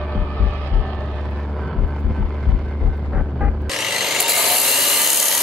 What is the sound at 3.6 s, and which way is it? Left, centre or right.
Wood, centre.